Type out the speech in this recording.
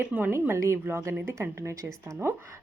రేపు మార్నింగ్ మళ్ళీ ఈ వ్లాగ్ అనేది కంటిన్యూ చేస్తాను.